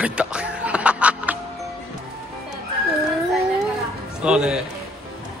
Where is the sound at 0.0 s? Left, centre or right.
Centre.